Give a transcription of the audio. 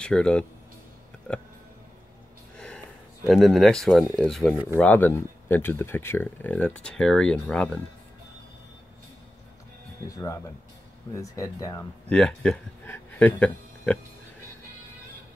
Shirt on. And then the next one is when Robin entered the picture, and that's Terry and Robin. Here's Robin with his head down. Yeah.